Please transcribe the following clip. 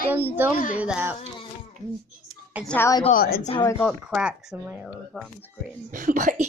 Don't do that. It's how I got cracks in my old screen. But.